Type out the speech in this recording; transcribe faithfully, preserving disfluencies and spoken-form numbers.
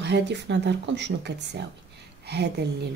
هذه في نظركم شنو كتساوي؟ هذا اللي.